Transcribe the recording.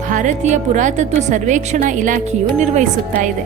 ಭಾರತೀಯ ಪುರಾತತ್ವ ಸರ್ವೇಕ್ಷಣಾ ಇಲಾಖೆಯು ನಿರ್ವಹಿಸುತ್ತಾ ಇದೆ.